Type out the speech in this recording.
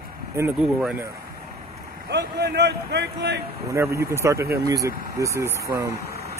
In the Google right now. Oakland, North Berkeley. Whenever you can start to hear music, this is from